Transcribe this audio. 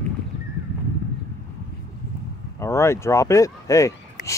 All right, drop it. Hey.